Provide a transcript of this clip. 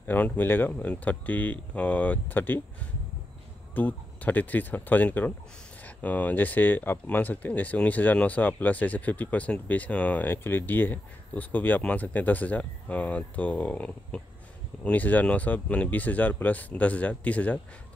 Around मिलेगा, 32-33 thousand के around. जैसे आप मान सकते हैं, जैसे 19,900 प्लस जैसे 50% base actually DA है, तो उसको भी आप मान सकते हैं 10,000। तो 19,900 माने 20,000 प्लस 10,000, 30,000।